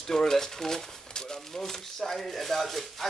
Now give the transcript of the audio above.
Store, that's cool. But I'm most excited about the